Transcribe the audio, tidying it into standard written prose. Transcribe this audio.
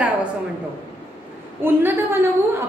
असं म्हणतो. ಉನ್ನತ ವನವು.